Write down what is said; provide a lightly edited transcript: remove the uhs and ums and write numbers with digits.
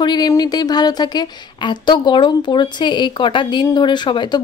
শরীর এমনিতেই ভালো থাকে। এত গরম পড়েছে এই কটা দিন ধরে, সবাই তো।